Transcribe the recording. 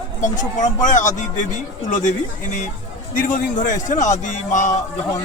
বংশ পরম্পরায় আদি দেবী, কুলদেবী, ইনি দীর্ঘদিন ধরে এসেছেন। আদি মা যখন